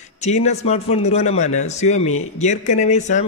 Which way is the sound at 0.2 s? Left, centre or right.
Centre.